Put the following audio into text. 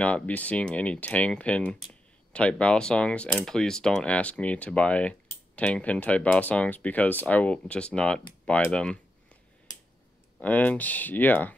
Not be seeing any Tangpin type balisongs, and please don't ask me to buy Tangpin type balisongs because I will just not buy them. And yeah.